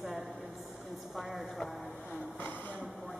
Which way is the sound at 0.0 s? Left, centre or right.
Centre.